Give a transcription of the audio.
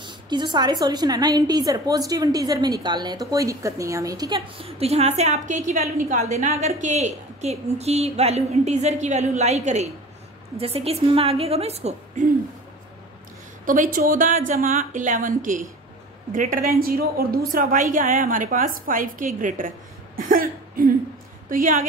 कि जो सारे सॉल्यूशन है ना integer, positive integer में निकालने हैं, तो कोई दिक्कत नहीं है हमें, ठीक है। तो यहाँ से आप के की वैल्यू निकाल देना, अगर के की वैल्यू, इंटीजर की वैल्यू लाई करे, जैसे कि इसमें मैं आगे करूँ इसको, तो भाई 14 जमा 11 के ग्रेटर देन 0, और दूसरा वाई क्या आया हमारे पास 5 के ग्रेटर, तो ये आ गया।